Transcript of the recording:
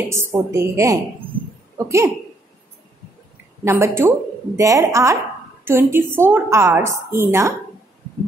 होते हैं। Okay, number 2, there are 24 hours in a